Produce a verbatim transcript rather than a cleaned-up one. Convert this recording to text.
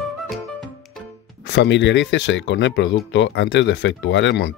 Familiarícese con el producto antes de efectuar el montaje.